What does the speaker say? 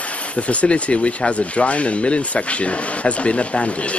The facility, which has a drying and milling section, has been abandoned.